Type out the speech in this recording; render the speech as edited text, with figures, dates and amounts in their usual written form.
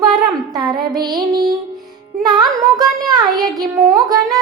வரம் தரவேணி நான் முகநாயகி மோகன.